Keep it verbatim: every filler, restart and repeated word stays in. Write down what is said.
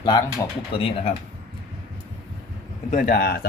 ล้างหัวปุ๊บตัวนี้นะครับ เพื่อนๆจะ